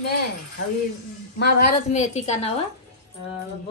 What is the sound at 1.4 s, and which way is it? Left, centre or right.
A woman's voice, left.